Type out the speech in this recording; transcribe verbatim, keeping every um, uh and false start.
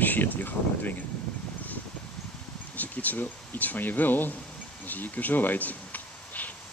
Shit, je gaat me dwingen. Als ik iets, wil, iets van je wil, dan zie ik er zo uit.